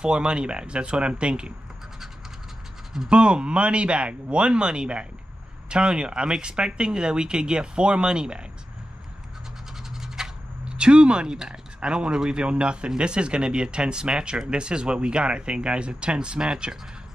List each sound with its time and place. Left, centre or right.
0.0 s a man's voice: right
3.1 s a man's voice: right
9.8 s scratch: centre
10.6 s a sound: right
11.2 s speech: right
11.8 s a man's voice: right